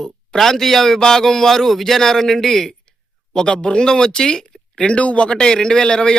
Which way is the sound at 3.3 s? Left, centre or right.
Left.